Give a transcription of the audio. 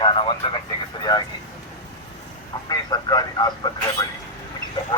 ಮಧ್ಯಾಹ್ನ 1 ಗಂಟೆಗೆ ಸರಿಯಾಗಿ ಗುಬ್ಬಿ ಸರ್ಕಾರಿ ಆಸ್ಪತ್ರೆಯ ಬಳಿ ಉಚಿತ.